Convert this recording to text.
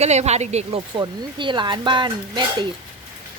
ก็เลยพาเด็กๆหลบฝนที่ร้านบ้านแม่ติด